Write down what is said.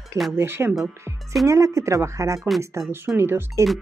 Claudia Sheinbaum señala que trabajará con Estados Unidos en